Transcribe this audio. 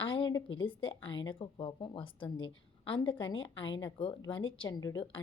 ఆయనను పిలిస్తే ఆయనకు కోపం వస్తుంది. అందుకని ఆయనకు ధ్వనిచండుడు.